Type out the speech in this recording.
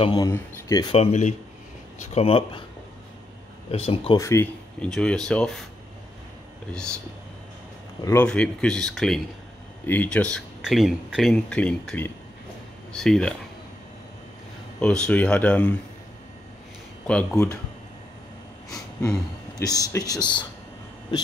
Someone to get family to come up, have some coffee, enjoy yourself. I love it because it's clean. It's just clean, clean, clean, clean. See that? Also, you had quite good. It's just.